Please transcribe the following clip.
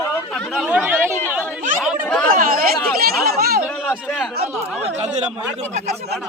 ಕಲ್ದಿರಮ್ಮ.